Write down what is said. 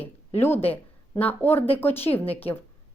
люди, на орди кочівників.